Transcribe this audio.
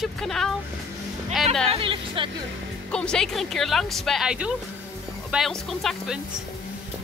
YouTube kanaal. En vrijwilligerswerk doen. Kom zeker een keer langs bij IDO, bij ons contactpunt.